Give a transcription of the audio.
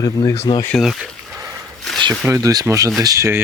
Грибних знахідок. Ще пройдусь, може, десь ще є.